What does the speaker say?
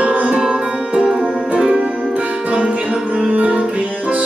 Hung in a room.